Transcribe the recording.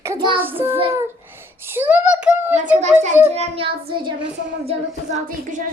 Arkadaşlar şuna bakın. Arkadaşlar Ceren Yaldız ve Ceren Solmaz Can 36 2.